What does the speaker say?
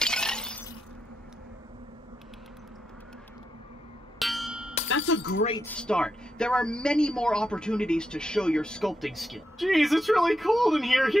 That's a great start. There are many more opportunities to show your sculpting skill. Jeez, it's really cold in here.